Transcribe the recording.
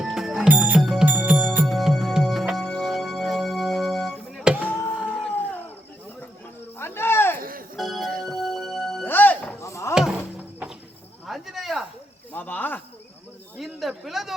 அண்ணே! ஏய், மாமா. ஆஞ்சநேயா, மாமா, இந்த பிளதோ.